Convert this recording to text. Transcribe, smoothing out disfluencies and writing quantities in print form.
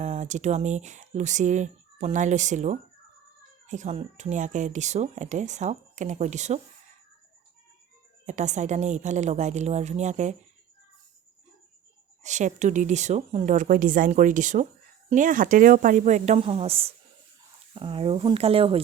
যিটো আমি লুচিৰ বনাই লৈছিলোঁ, সেইখন ধুনীয়াকৈ দিছোঁ। ইয়াতে চাওক কেনেকৈ দিছোঁ। এটা ছাইড আনি ইফালে লগাই দিলোঁ আৰু ধুনীয়াকৈ শ্বেপটো দি দিছোঁ, সুন্দৰকৈ ডিজাইন কৰি দিছোঁ। ধুনীয়া হাতেৰেও পাৰিব, একদম সহজ আৰু সোনকালেও হৈ।